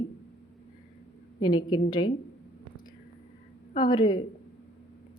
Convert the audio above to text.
நினைக்கின்றேன். அவர்.